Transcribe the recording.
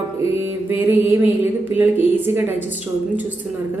వేరే ఏం వేయలేదు, పిల్లలకి ఈజీగా డైజెస్ట్ అవుతుంది. చూస్తున్నారు కదా.